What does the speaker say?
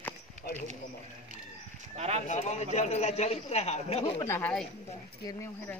आराम से। धूप ना है। किरनी।